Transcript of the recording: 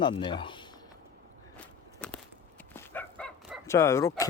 났네요. 자, 이렇게.